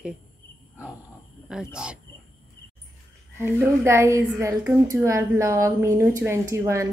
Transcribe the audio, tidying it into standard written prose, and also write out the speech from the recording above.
थे। हाँ। अच्छा। Hello guys, welcome to our vlog Meenu 21।